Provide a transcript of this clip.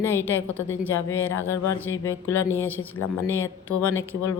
না এটাই কতদিন যাবে। এর আগের বার যেই ব্যাগগুলো নিয়ে এসেছিলাম, মানে এত মানে কি বলবো।